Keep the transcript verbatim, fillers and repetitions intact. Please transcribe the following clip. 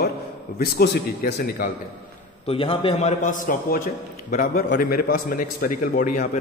और विस्कोसिटी कैसे निकालते हैं। तो यहाँ पे हमारे पास स्टॉप वॉच है, बराबर, और ये मेरे पास मैंने एक स्फेरिकल बॉडी यहाँ पे।